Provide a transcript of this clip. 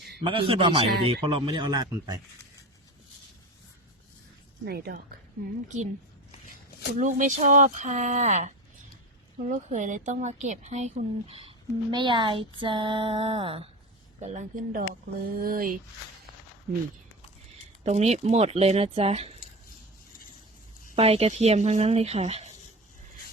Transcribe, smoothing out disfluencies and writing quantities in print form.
มันก็ขึ้นมาใหม่อยู่ดีเพราะเราไม่ได้เอารากมันไป ไหนดอกกิน คุณลูกไม่ชอบค่ะ คุณลูกเขยเลยต้องมาเก็บให้คุณแม่ยายจ้า กำลังขึ้นดอกเลย นี่ ตรงนี้หมดเลยนะจ๊ะ ไปกระเทียมทั้งนั้นเลยค่ะ